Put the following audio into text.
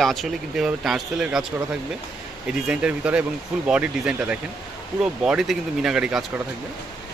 আঁচলে কিন্তু এভাবে টার্সেলের কাজ করা থাকবে এই ডিজাইনটার ভিতরে, এবং ফুল বডির ডিজাইনটা দেখেন, পুরো বডিতে কিন্তু মিনাকারি কাজ করা থাকবে।